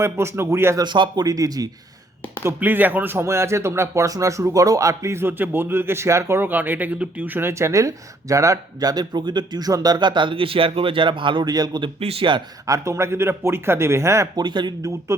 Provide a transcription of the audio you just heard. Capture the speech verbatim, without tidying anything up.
প্রশ্ন ঘুরিয়ে আসতে সব করিয়ে দিয়েছি। তো প্লিজ, এখনও সময় আছে, তোমরা পড়াশোনা শুরু করো। আর প্লিজ হচ্ছে বন্ধুদেরকে শেয়ার করো, কারণ এটা কিন্তু টিউশনের চ্যানেল। যারা যাদের প্রকৃত টিউশন দরকার তাদেরকে শেয়ার করবে, যারা ভালো রেজাল্ট করতে, প্লিজ শেয়ার। আর তোমরা কিন্তু এটা পরীক্ষা দেবে, হ্যাঁ, পরীক্ষা যদি উত্তর।